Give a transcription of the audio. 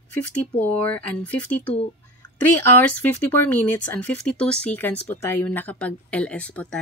54 and 52, 3 hours, 54 minutes and 52 seconds po tayo nakapag-LS po tayo.